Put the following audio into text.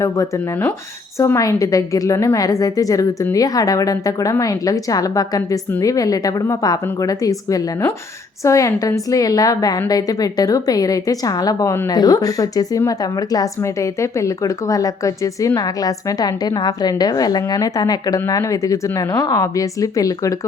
అవ్వబోతున్నాను. So మా ఇంటి దగ్గరలోనే మ్యారేజ్ అయితే జరుగుతుంది. హడావడంతా కూడా మా ఇంట్లోకి చాలా బాగా కనిపిస్తుంది. వెళ్ళేటప్పుడు మా పాపను కూడా తీసుకువెళ్ళాను. సో ఎంట్రన్స్లో ఇలా బ్యాండ్ అయితే పెట్టారు. పేరు అయితే చాలా బాగున్నారు. పెళ్లి కొడుకు వచ్చేసి మా తమ్ముడు క్లాస్మేట్ అయితే, పెళ్లి కొడుకు వాళ్ళ అక్క వచ్చేసి నా క్లాస్మేట్, అంటే నా ఫ్రెండ్. వెళ్ళంగానే తను ఎక్కడుందా అని వెతుకుతున్నాను. ఆబ్వియస్లీ పెళ్లి కొడుకు.